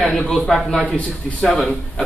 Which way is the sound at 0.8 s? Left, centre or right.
Centre.